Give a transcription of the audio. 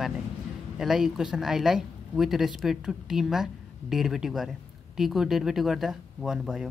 यसलाई equation आईलाई with respect to टीमा derivative गरेँ। टीको डेरिभेटिभ गर्दा वान भयो।